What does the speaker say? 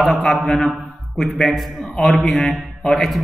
औकात जो है ना कुछ बैंक्स और भी हैं और।